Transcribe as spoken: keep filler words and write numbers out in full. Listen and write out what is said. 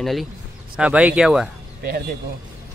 Finally. हाँ भाई क्या हुआ? पैर देखो।